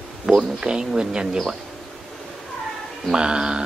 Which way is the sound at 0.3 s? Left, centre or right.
Centre.